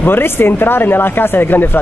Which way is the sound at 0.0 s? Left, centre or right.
Left.